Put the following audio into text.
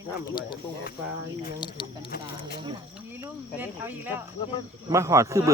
มาฮอดคือ